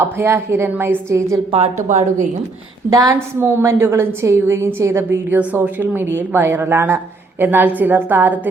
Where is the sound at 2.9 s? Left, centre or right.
Right.